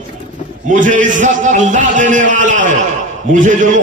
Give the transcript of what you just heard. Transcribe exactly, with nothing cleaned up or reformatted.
मुझे इज्जत अल्लाह देने वाला है, मुझे जो।